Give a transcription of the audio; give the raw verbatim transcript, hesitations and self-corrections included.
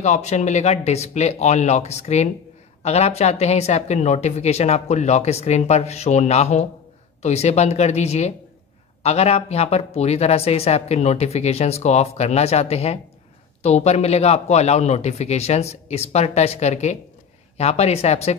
Option मिलेगा display on lock screen. अगर आप चाहते हैं इस ऐप के नोटिफिकेशन आपको लॉक स्क्रीन पर शो ना हो तो इसे बंद कर दीजिए। अगर आप यहाँ पर पूरी तरह से इस ऐप के नोटिफिकेशंस को ऑफ करना चाहते हैं तो ऊपर मिलेगा आपको अलाउ नोटिफिकेशंस, इस पर टच करके यहाँ पर इस ऐप से।